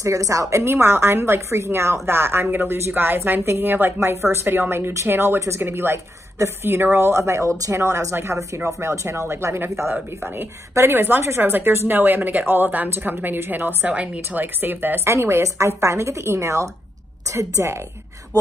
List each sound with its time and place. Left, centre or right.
0.0 s a woman's voice: right